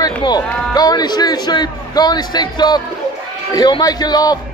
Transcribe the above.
Ridmore. Go on his YouTube, go on his TikTok. He'll make you laugh.